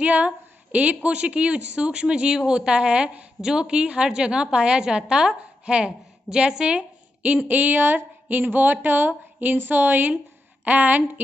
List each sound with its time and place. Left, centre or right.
0.0 s a woman's voice: right
7.4 s a woman's voice: right